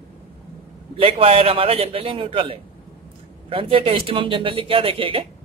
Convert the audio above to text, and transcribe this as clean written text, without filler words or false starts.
Black wire हमारा generally neutral है। Friends, ये टेस्ट में हम जनरली क्या देखेंगे?